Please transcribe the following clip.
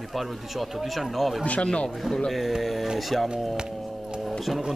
Mi pare il 18-19, 19 sono